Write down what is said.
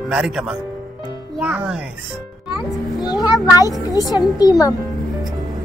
मैरिटमा। या। नाइस। ये है व्हाइट क्रिसेंथेमम।